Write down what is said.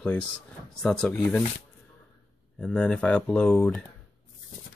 Place. It's not so even. And then if I upload